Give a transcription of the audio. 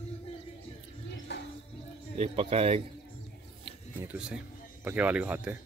एक पका है एक नहीं तो इसे पके वाले को खाते हैं।